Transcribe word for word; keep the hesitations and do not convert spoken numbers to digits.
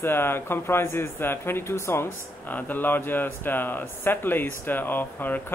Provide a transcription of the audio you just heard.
Uh, comprises uh, twenty-two songs, uh, the largest uh, set list uh, of her